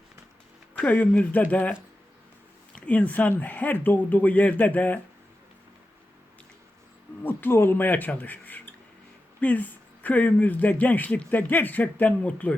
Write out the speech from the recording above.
Köyümüzde de insan her doğduğu yerde de mutlu olmaya çalışır. Biz köyümüzde, gençlikte gerçekten mutlu.